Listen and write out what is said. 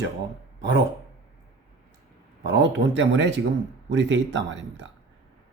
바로 돈 때문에 지금 우리 돼 있단 말입니다.